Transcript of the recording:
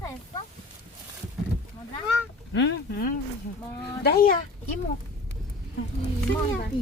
했어? 몰라? Daya, imo.